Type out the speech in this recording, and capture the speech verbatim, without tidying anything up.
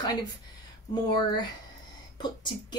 Kind of more put together.